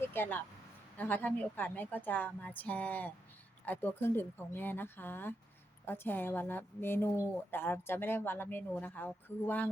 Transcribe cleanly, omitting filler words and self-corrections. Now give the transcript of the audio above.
ที่แกหลับนะคะ ถ้ามีโอกาสแม่ก็จะมาแชร์ ตัวเครื่องดื่มของแม่นะคะ ก็แชร์วันละเมนู แต่อาจจะไม่ได้วันละเมนูนะคะ คือว่าง